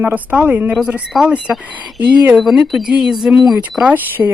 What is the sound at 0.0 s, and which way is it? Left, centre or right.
Speech, right.